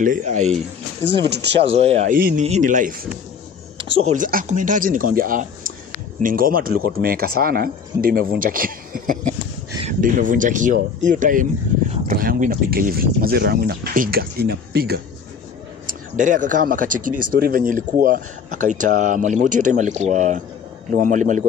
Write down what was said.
Ai, hizi ni vitu tushazoea, hii ni life. So akauliza, "Ah, kumeendaje?" Nikamwambia, "Ah, ni ngoma tulikuwa tumeweka sana ndio imevunja kioo." Hiyo time roho yangu inapiga hivi, mazee, roho yangu inapiga, inapiga. Dere akakaa akacheki story venye ilikuwa, akaita mwalimu wetu. Hiyo time alikuwa mwalimu alikuwa.